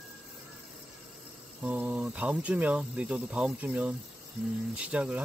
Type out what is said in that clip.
다음 주면, 늦어도 다음 주면 시작을.